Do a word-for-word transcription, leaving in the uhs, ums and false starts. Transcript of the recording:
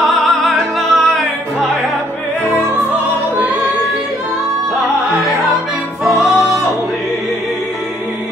My life I have been falling, I have been falling.